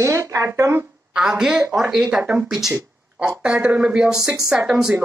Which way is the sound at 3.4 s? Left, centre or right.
Right.